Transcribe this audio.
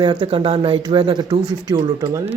നേരത്തെ കണ്ട ആ നൈറ്റ് വെയറിനൊക്കെ 250 ഉള്ളൂ കേട്ടോ. നല്ല.